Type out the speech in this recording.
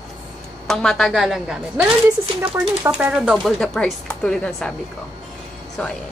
Pang matagalang gamit. Meron din sa Singapore nito, pero double the price, tulad ng sabi ko. So, ayan.